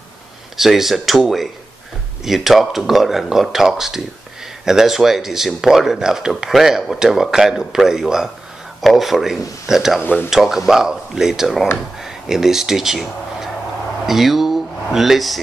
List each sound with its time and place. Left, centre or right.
0.6 s speech: centre
10.0 s speech: left
10.3 s speech: centre